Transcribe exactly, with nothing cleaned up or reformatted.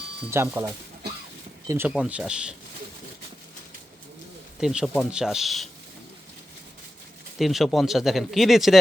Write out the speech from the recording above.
জাম colour, তিনশো পঞ্চাশ, তিনশো পঞ্চাশ, তিনশো পঞ্চাশ। দেখেন কি দিচ্ছি।